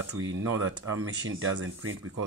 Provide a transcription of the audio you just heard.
We know that our machine doesn't print because